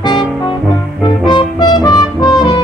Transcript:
(no speech)